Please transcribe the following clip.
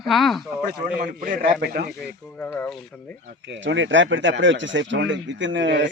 అప్పుడే చూడండి, మనం ఇప్పుడే ట్రాప్ పెట్టాం. మీకు ఎక్కువగా ఉంటుంది. చూడండి, ట్రాప్ పెడితే అప్పుడే వచ్చేసాయి చూడండి, విత్ ఇన్.